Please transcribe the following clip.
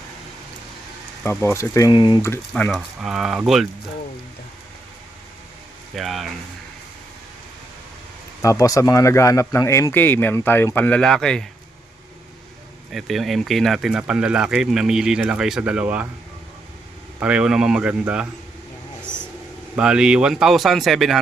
Tapos ito yung gold. Gold. Yan. Tapos sa mga naghahanap ng MK, meron tayong panlalaki. Ito yung MK natin na panlalaki. Mamili na lang kayo sa dalawa. Pareho naman maganda. Yes. Bali, 1,700.